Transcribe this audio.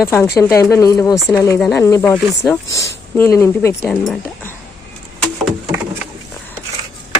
Function టైంలో నీళ్ళు పోస్తున్నా లేదని అన్ని బాటిల్స్లో నీళ్ళు నింపి పెట్టాను అనమాట.